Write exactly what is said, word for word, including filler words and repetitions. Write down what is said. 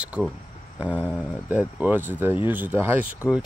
School. Uh, that was the used the high school.